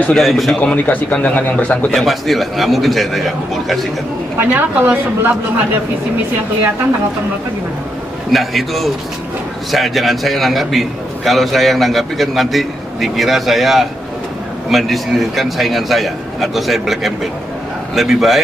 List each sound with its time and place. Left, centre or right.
0.1 s a man's voice: centre
0.6 s speech: left
2.0 s a man's voice: centre
4.4 s a woman's voice: right
8.3 s a man's voice: centre